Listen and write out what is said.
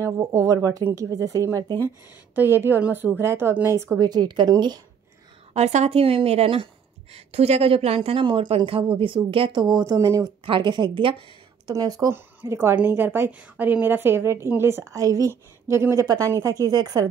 वो over watering की वजह से ही मरते हैं। तो ये भी ऑलमोस्ट सूख रहा है, तो अब मैं इसको भी ट्रीट करूँगी। और साथ ही में मेरा ना थूजा का जो प्लांट था ना, मोर पंखा, वो भी सूख गया, तो वो तो मैंने उखाड़ के फेंक दिया, तो मैं उसको रिकॉर्ड नहीं कर पाई। और ये मेरा favourite English ivy, जो कि मुझे पता नहीं था कि इसे